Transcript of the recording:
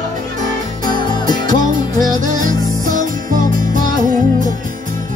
E con te adesso un po' paura.